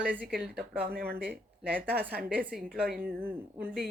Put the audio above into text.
కాలేజీకి వెళ్ళేటప్పుడు అవనివ్వండి, లేదా సండేస్ ఇంట్లో ఉండి.